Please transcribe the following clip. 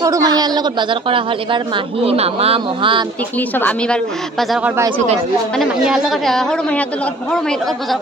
সৰু মাহীয়াৰ লগত বজাৰ কৰা হ'ল। এইবাৰ মাহী, মামা, মহা, টিকলি চব আমি এইবাৰ বজাৰ কৰিব আহিছোঁ গাইজ। মানে মাহীয়াৰ লগত, সৰু মাহীয়াৰ লগত, সৰু মাহীৰ লগত বজাৰ।